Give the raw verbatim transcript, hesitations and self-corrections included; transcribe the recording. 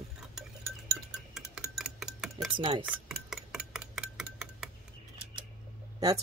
It's nice. That's